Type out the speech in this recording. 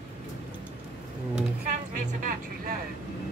Transmitter battery low.